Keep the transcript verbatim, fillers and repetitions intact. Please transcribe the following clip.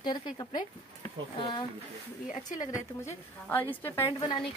के कपड़े आ, ये अच्छे लग रहे थे मुझे। और इस पे पैंट बनाने।